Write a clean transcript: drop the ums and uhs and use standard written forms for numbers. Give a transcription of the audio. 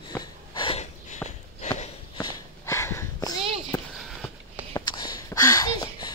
Please.